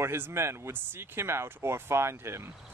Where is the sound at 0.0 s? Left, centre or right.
Right.